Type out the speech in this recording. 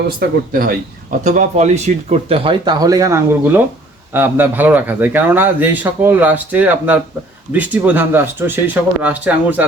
ব্যবস্থা করতে হয় অথবা পলিশিড করতে হয়, তাহলে এখানে আঙ্গুরগুলো আপনার ভালো রাখা যায়। কেননা যেই সকল রাষ্ট্রে আপনার বৃষ্টি প্রধান রাষ্ট্র, সেই সকল রাষ্ট্রে আঙ্গুর চাষ।